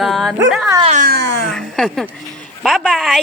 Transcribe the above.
Ganda. Bye-bye.